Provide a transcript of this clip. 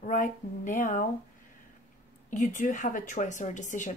Right now, you do have a choice or a decision.